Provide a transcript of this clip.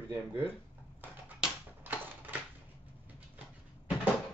Pretty damn good.